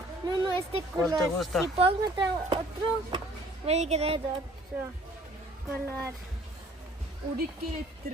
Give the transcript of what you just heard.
No, no, este color. ¿Cuál te gusta? Si pongo otro, voy a querer otro color.